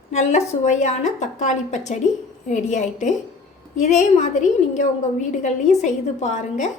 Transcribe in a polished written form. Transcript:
நல்ல சுவையான தக்காளி பச்சடி ரெடி ஆயிட்டு. இதே மாதிரி நீங்கள் உங்கள் வீடுகள்லையும் செய்து பாருங்கள்.